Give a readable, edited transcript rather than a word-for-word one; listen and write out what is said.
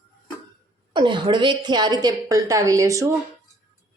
અને હળવેકથી આ રીતે પલટાવી લેશું.